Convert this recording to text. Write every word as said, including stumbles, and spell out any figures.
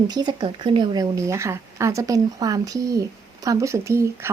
ที่จะเกิดขึ้นเร็วๆนี้ค่ะ อาจจะเป็นความที่ความรู้สึกที่เขา